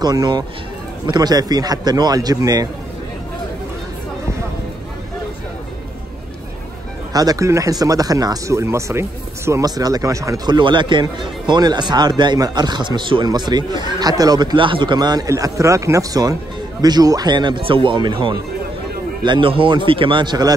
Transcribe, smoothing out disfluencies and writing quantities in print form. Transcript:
انه مثل ما شايفين حتى نوع الجبنة هذا كله نحن لسه ما دخلنا على السوق المصري. السوق المصري هلا كمان شو حندخله، ولكن هون الأسعار دائما ارخص من السوق المصري. حتى لو بتلاحظوا كمان الأتراك نفسهم بيجوا أحيانا بتسوقوا من هون، لأنه هون في كمان شغلات.